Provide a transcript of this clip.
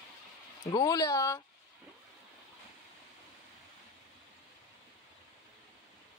Гуля!